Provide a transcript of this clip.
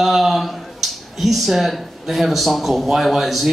He said they have a song called YYZ.